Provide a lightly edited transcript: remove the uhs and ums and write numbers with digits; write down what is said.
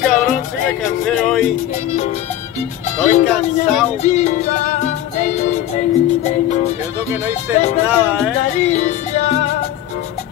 Cabrón, sí me cansé hoy. Estoy cansado. Yo creo que no hice nada, ¿eh?